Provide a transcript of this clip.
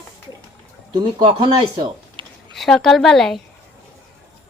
তুমি কখন আইছো? সকালবেলায়।